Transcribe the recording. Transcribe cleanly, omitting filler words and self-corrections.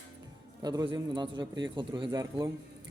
Так, друзі, до нас вже приїхало друге дзеркало.